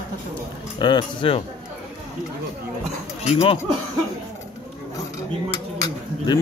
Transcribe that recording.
예, 드세요. 빙어? 민물튀김.